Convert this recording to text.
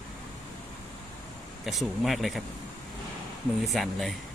แต่สูงมากเลยครับ มือสั่นเลย